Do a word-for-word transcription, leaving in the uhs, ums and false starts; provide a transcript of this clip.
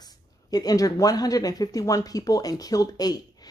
It injured one hundred fifty-one people and killed eight.